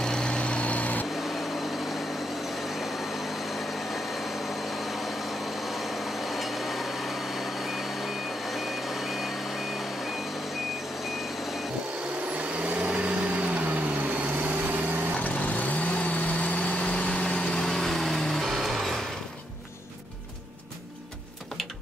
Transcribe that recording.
(no speech)